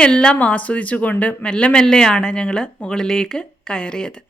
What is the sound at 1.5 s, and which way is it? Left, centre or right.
Speech, centre.